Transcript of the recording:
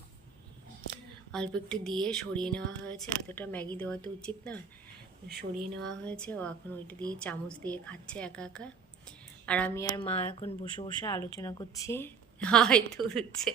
অল্প একটু দিয়ে সরিয়ে নেওয়া হয়েছে, অতটা ম্যাগি দেওয়া তো উচিত না, সরিয়ে নেওয়া হয়েছে। ও এখন ওইটা দিয়ে চামচ দিয়ে খাচ্ছে একা একা। আর আমি আর মা এখন বসে বসে আলোচনা করছি। হাই তুলছে।